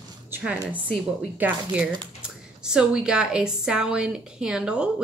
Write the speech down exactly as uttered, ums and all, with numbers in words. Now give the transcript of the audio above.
Trying to see what we got here. So we got a Samhain candle.